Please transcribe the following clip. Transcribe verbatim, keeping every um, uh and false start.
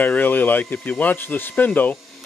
I really like, if you watch the spindle,